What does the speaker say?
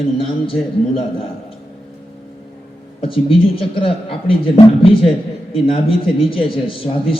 એનું નામ છે મૂલાધાર. પછી બીજું ચક્ર આપણી જે નાભી છે એ નાભીથી નીચે છે સ્વાધિષ્ઠાન.